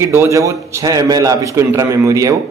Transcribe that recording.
Dose है वो 6 ml आप इसको इंट्रा मेमोरी है वो।